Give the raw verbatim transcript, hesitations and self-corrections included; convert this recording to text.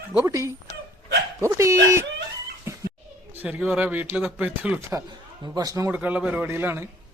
ഗോപുട്ടി, ഗോപുട്ടി. ശരിക്കും പറയാ, വീട്ടിൽ തപ്പേറ്റുള്ളൂ. നമ്മൾ ഭക്ഷണം കൊടുക്കാനുള്ള പരിപാടിയിലാണ്.